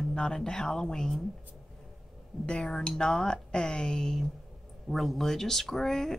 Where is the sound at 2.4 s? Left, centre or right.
Centre.